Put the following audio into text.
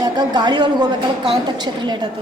ಯಾಕಂದ್ರೆ ಗಾಳಿ ಒಳಗೆ ಹೋಗ್ಬೇಕಂದ್ರೆ ಕಾಂತಕ್ಷೇತ್ರ ಲೇಟ್ ಆಗ್ತದೆ.